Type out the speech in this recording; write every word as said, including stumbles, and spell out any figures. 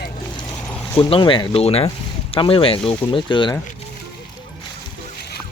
คุณต้องแหวกดูนะ ถ้าไม่แหวกดูคุณไม่เจอนะ